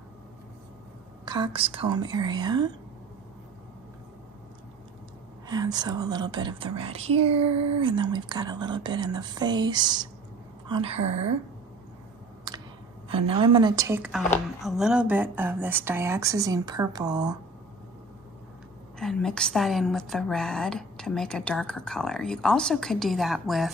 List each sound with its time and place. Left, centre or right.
1.2 s a woman's voice: centre
5.5 s a woman's voice: centre
12.5 s a sound: centre
13.1 s a woman's voice: centre
18.9 s a woman's voice: centre